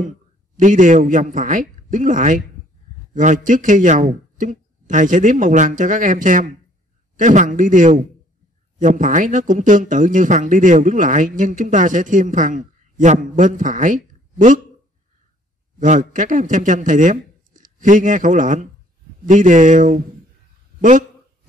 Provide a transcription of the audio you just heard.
Đi đều vòng phải, đứng lại. Rồi trước khi vào thầy sẽ đếm một lần cho các em xem. Cái phần đi đều vòng phải nó cũng tương tự như phần đi đều đứng lại, nhưng chúng ta sẽ thêm phần vòng bên phải bước. Rồi các em xem tranh thầy đếm. Khi nghe khẩu lệnh đi đều bước.